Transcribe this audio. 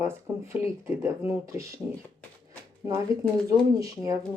Вас конфлікт іде внутрішній. Навіть не зовнішній, а внутрішній.